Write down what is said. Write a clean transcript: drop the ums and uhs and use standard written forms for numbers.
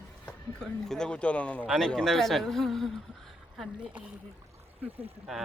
కింద కూర్చోవాలన్నాను. అని కింద కూర్చోండి. అన్నీ.